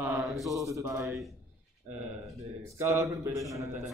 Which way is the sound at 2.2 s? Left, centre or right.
Right.